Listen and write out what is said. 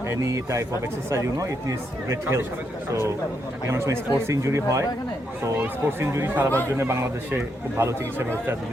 Any type of exercise, it needs great health. So এখানে সময় sports injury হয়। তো স্পোর্টস ইনজুরি সারাবার জন্য বাংলাদেশে খুব ভালো চিকিৎসা ব্যবস্থা।